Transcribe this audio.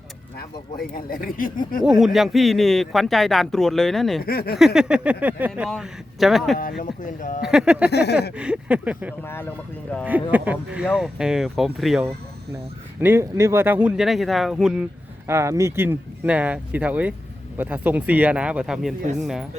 น้ำบอกว่าอย่างนั้นเลย โอ้หุ่นอย่างพี่นี่ขวัญใจด่านตรวจเลยนะนี่ แน่นอน ใช่ไหม ลงมาคุยกันก่อน ลงมาคุยกันก่อน ผอมเพรียว เออผมเพรียวนะนี่ว่าถ้าหุ่นจะได้คิดถ้าหุ่นมีกินนะคิดถ้าเอ้ยว่าถ้าทรงเสียนะว่าถ้าเมียนพุงนะ